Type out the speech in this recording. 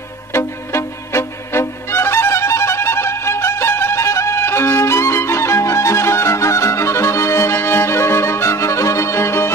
(no speech)